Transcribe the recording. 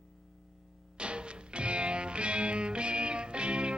(no speech)